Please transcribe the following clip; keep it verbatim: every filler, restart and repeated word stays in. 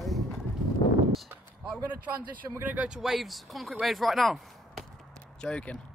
Alright, we're gonna transition. We're gonna go to waves, concrete waves right now. Joking.